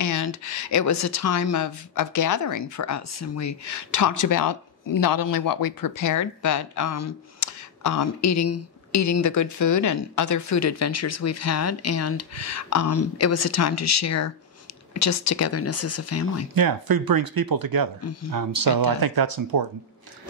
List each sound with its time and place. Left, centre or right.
0.0 s speech: left
16.5 s speech: right